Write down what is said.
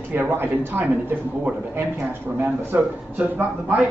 Arrive in time in a different order, but NP has to remember. So my